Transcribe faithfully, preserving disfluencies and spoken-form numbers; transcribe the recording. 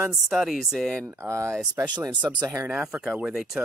Studies in, uh, especially in sub-Saharan Africa, where they took